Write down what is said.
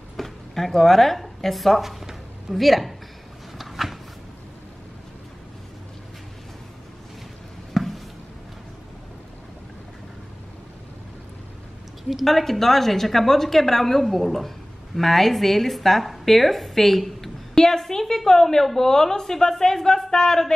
Agora é só virar. Olha que dó, gente, acabou de quebrar o meu bolo. Mas ele está perfeito. E assim ficou o meu bolo. Se vocês gostaram,